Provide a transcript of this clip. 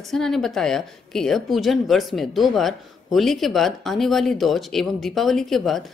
सक्सेना ने बताया कि यह पूजन वर्ष में 2 बार होली के बाद आने वाली दौज एवं दीपावली के बाद।